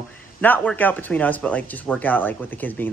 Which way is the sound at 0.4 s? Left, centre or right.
Centre.